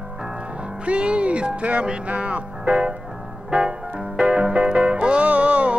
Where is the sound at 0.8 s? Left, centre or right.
Right.